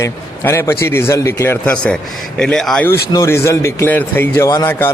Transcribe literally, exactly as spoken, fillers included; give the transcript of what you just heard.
અને પછી result declare થશે. એટલે આયુષનું રિઝલ્ટ ડિક્લેર થઈ જવાના કારણે.